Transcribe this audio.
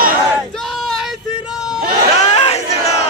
Jai Sriram.